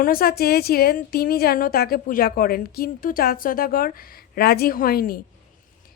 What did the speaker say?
মনসা চেয়েছিলেন তিনি যেন তাকে পূজা করেন, কিন্তু চাঁদ সদাগর রাজি হয়নি।